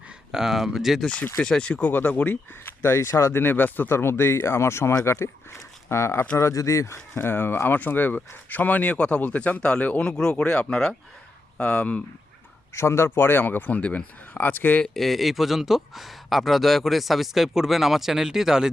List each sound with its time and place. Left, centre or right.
0.3 s speech: centre
1.4 s speech: centre
12.7 s speech: left
14.9 s speech: centre